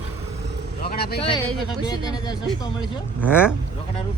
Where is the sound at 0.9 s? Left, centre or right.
Left.